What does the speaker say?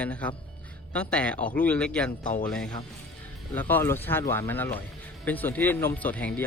นะครับ ตั้งแต่ออกลูกเล็กๆยันโตเลยครับ แล้วก็รสชาติหวานมันอร่อย เป็นสวนทุเรียนนมสดแห่งเดียว